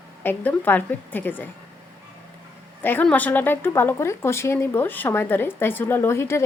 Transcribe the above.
একদম পারফেক্ট থেকে যায়। তো এখন মশলাটা একটু ভালো করে কষিয়ে নিব সময় ধরে। তাই চুলা লো হিটে।